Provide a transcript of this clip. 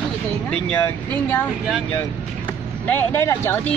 Tiên Nhân. Tiên Nhân. Tiên Nhân. Đây là chợ Tiên.